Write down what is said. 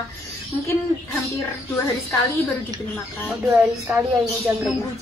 Mungkin hampir 2 hari sekali baru diberi makan. Oh, 2 hari sekali ya ini jangkriknya. Nunggu.